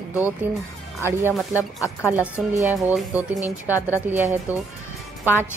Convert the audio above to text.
2-3 अड़िया मतलब अक्खा लहसुन लिया है होल, 2-3 इंच का अदरक लिया है, तो 5